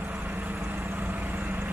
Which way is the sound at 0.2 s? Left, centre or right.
Right.